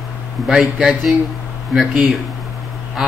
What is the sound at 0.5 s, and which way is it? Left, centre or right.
Speech, centre.